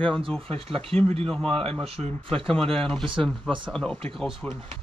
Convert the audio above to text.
her und so. Vielleicht lackieren wir die nochmal einmal schön. Vielleicht kann man da ja noch ein bisschen was an der Optik rausholen.